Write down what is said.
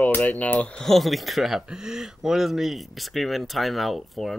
Right now. Holy crap. What is me screaming timeout for? I'm